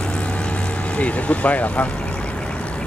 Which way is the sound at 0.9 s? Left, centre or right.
Left.